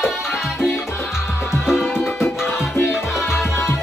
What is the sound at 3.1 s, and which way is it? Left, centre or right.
Music, centre.